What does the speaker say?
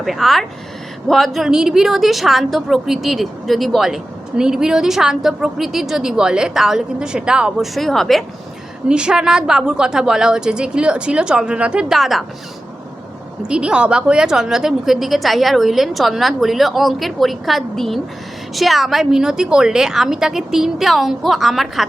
আর ভদ্র নির্বিরোধী শান্ত প্রকৃতির যদি বলে, নির্বিরোধী শান্ত প্রকৃতির যদি বলে, তাহলে কিন্তু সেটা অবশ্যই হবে নিশানাথ বাবুর কথা বলা হচ্ছে, যে ছিল চন্দ্রনাথের দাদা। তিনি অবাক হইয়া চন্দ্রনাথের মুখের দিকে চাহিয়া রহিলেন। চন্দ্রনাথ বলিল, অঙ্কের পরীক্ষার দিন সে আমায় মিনতি করলে আমি তাকে 3টে অঙ্ক আমার খাতা।